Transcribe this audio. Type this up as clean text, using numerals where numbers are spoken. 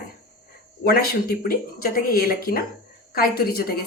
ಒಣ ಶುಂಠಿ ಪುಡಿ ಜೊತೆಗೆ ಏಲಕ್ಕಿನ ಕಾಯಿ ತುರಿ ಜೊತೆಗೆ.